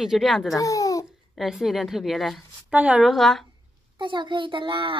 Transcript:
就这样子的，对，是有点特别的。大小如何？大小可以的啦。